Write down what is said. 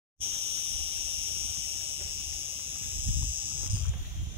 (no speech)